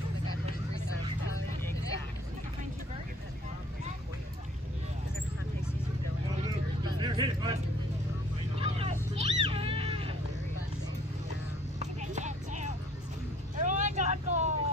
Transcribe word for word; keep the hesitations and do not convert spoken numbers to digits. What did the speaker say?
Exactly. Because every time he sees you going There, hit it, bud. Oh my God, goal!